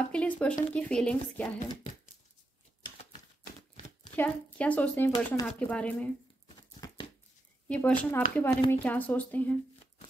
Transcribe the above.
आपके लिए इस पर्सन की फीलिंग्स क्या है, क्या क्या सोचते हैं पर्सन आपके बारे में, ये पर्सन आपके बारे में क्या सोचते हैं।